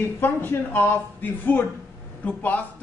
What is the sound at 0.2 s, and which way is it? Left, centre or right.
Speech, left.